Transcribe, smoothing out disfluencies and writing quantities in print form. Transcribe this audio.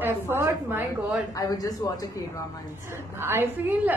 Effort, my god. I would just watch a K-drama instead. I feel